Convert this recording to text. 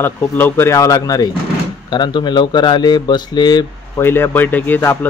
खूप लवकर यावं लागणार आहे, कारण तुम्ही लवकर आले, बसले, पहिल्या बैठकीत आपलं.